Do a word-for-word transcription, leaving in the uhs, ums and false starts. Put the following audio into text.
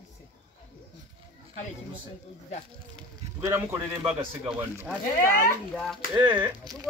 Kale kimukunguza. Tugenda mukolera embaga Sega wanno. Ate awulira. Eh.